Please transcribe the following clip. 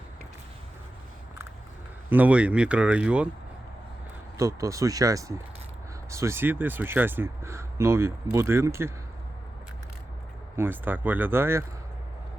Новий мікрорайон, тобто сучасні сусіди, сучасні нові будинки. Ось так виглядає.